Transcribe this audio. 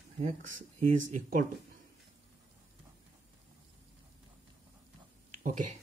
X is equal to, okay.